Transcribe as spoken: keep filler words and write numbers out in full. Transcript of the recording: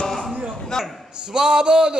Свободу!